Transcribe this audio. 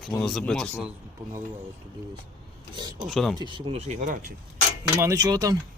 Воно забите. Масло поналивало тут, дивись. Що там? Ти ж, воно ж і гаряче. Нема нічого там.